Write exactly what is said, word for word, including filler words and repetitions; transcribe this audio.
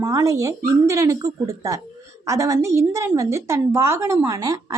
மாலையை இந்திரனுக்கு கொடுத்தார். அதை வந்து இந்திரன் வந்து தன் வாகனமான.